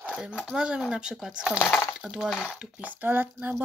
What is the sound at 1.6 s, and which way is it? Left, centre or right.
Speech, left.